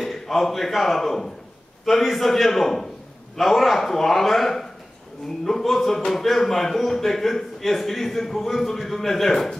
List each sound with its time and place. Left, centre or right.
0.0 s a man's voice: centre